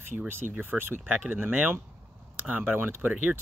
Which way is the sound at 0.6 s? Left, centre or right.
Right.